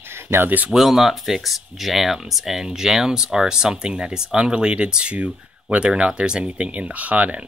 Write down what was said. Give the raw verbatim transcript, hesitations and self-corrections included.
Now, this will not fix jams, and jams are something that is unrelated to whether or not there's anything in the hot end.